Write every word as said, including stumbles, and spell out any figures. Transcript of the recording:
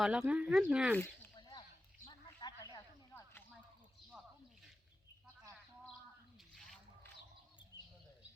เรางามงาม